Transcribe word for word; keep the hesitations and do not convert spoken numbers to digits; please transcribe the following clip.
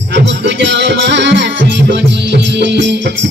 ଆମକୁ ଜମା ଆସିବନି।